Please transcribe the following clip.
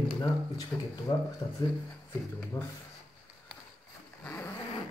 利な内ポケットが2つついております。